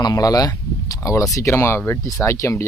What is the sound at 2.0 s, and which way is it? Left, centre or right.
Speech, left.